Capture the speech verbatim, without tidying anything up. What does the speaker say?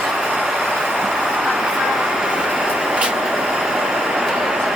(no speech)